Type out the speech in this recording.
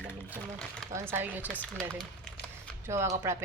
તો અંશ આવી ગયો છે સ્કૂલેથી. જો આ કપડાં.